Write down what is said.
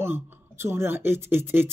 208 8 8.